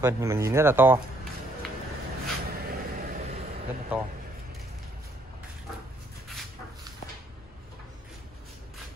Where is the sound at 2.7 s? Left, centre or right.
Right.